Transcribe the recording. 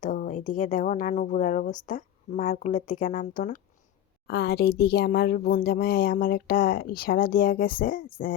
তো এদিকে দেখো নানু বুড়ার অবস্থা, মার কুলের থেকে নামতো না। আর এইদিকে আমার বোন জামাই আমার একটা ইশারা দেয়া গেছে।